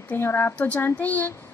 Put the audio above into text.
हैं। और आप तो जानते ही हैं।